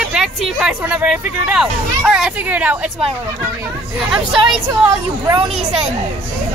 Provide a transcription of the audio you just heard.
Back to you guys whenever I figure it out. Alright, I figured it out. It's My Little Pony. I'm sorry to all you bronies and...